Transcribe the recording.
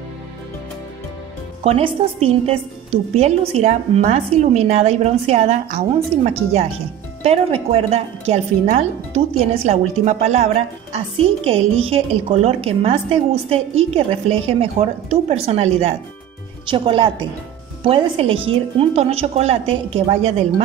Con estos tintes, tu piel lucirá más iluminada y bronceada aún sin maquillaje. Pero recuerda que al final tú tienes la última palabra, así que elige el color que más te guste y que refleje mejor tu personalidad. Chocolate. Puedes elegir un tono chocolate que vaya del